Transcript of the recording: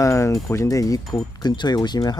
곳인데 이 곳 근처에 오시면.